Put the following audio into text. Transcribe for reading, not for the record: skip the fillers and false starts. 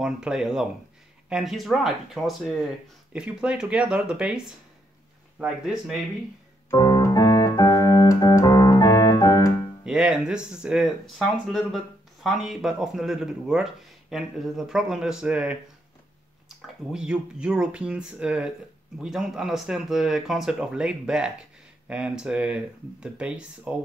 Play alone. And he's right, because if you play together the bass like this maybe, yeah, and this is, sounds a little bit funny, but often a little bit weird. And the problem is we Europeans, we don't understand the concept of laid back, and the bass.